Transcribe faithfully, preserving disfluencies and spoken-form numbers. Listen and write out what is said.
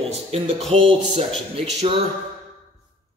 In the cold section. Make sure.